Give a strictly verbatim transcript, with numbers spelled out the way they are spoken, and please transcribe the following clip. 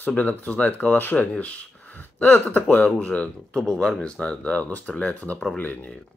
Особенно, кто знает калаши, они ж... Ну, это такое оружие, кто был в армии, знает, да, оно стреляет в направлении.